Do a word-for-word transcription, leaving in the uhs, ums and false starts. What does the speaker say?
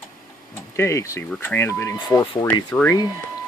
Okay, you can see we're transmitting four forty-three.